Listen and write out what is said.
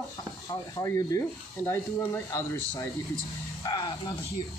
How you do, and I do on the other side if it's not here.